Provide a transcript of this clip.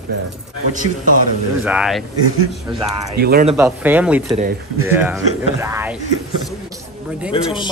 What you thought of it? It was aight. It was aight. You learned about family today. Yeah, it was aight. Bro, Daniel told me.